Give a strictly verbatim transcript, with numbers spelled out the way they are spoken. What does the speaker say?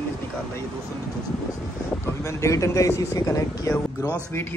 निकाल रहा है ये दो सौ दो सौ। तो अभी मैंने डेढ़ टन का एसी इससे कनेक्ट किया, ग्रॉस वेट ही।